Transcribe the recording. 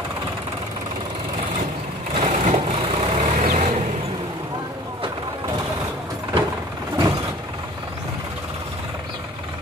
(no speech)